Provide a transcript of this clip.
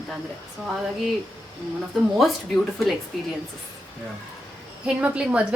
ಅಂದರೆ, ಸೊ ಹಾಗಾಗಿ one of the most beautiful experiences. ಹೆಣ್ಮಕ್ಳಿಗೆ ಮದುವೆ.